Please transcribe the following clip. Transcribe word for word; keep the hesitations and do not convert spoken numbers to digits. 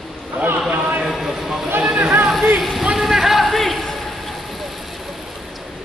One and a half each. One and a half each.